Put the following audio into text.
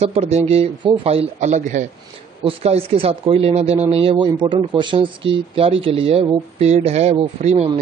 पर देंगे वो फाइल अलग है, उसका इसके साथ कोई लेना देना नहीं है। वो इंपॉर्टेंट क्वेश्चंस की तैयारी के लिए है, वो पेड है, वो फ्री में हम।